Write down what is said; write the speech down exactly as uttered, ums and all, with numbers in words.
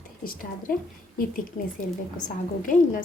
ಇಷ್ಟಾದರೆ ಈ ತಿಕ್ನೆಸ್ ಇರಬೇಕು ಸಾಗುಗೆ. ಇನ್ನೊಂದು.